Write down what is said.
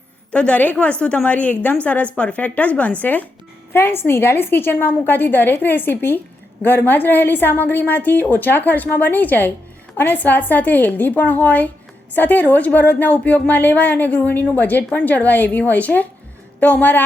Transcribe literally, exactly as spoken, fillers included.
તો દરેક વસ્તુ તમારી એકદમ સરસ પરફેક્ટ જ બનશે. ફ્રેન્ડ્સ, નિરાલીસ કિચનમાં મુકાતી દરેક રેસીપી ઘરમાં જ રહેલી સામગ્રીમાંથી ઓછા ખર્ચમાં બની જાય અને સ્વાદ સાથે હેલ્ધી પણ હોય, સાથે રોજબરોજના ઉપયોગમાં લેવાય અને ગૃહિણીનું બજેટ પણ જળવાય એવી હોય છે. તો અમારા.